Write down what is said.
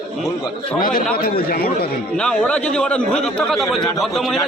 ভুল কথা। ওনাদের কথা বলছি, আমার কথা না। না, ওরা যদি ওরা মিথ্যা কথা বলছে, ভদ্র মহিলা।